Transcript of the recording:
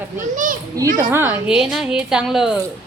ईद हां, हे ना, हे चांगलं.